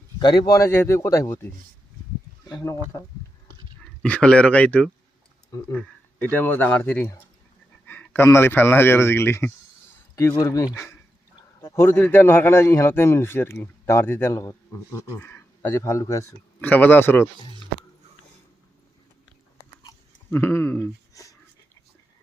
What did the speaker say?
গাড়ী পোৱা নাই যিহেতু, ক'ত আহিব তুই? এখন কথা। ইফালে আৰু কাইটো। এতিয়া মোৰ ডাঙৰ তিৰি। কাম নালি ভাল নালাগে আৰু আজিকালি। কি কৰিবি, সৰু তিৰিটা নোহোৱাৰ কাৰণে ইহঁতে মিলিছে আৰু কি ডাঙৰ তিৰিটাৰ লগত। আজি ভাল দেখুৱাই আছোঁ। খাব যা ওচৰত।